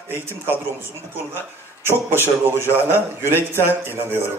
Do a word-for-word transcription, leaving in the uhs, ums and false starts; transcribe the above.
Eğitim kadromuzun bu konuda çok başarılı olacağına yürekten inanıyorum.